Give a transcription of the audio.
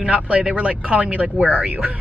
Do not play. They were like calling me like, where are you?